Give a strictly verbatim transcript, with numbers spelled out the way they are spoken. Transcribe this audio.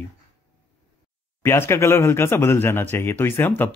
प्याज का कलर हल्का सा बदल जाना चाहिए, तो इसे हम तब।